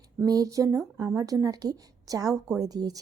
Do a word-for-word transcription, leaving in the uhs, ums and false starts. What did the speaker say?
মেয়ের জন্য, আমার জন্য আর কি চাও করে দিয়েছি।